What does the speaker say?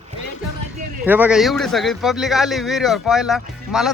हे बघा, एवढी सगळी पब्लिक आली विहिरीवर पाहायला मला.